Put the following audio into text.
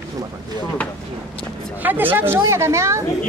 حد شاف جو يا جماعة؟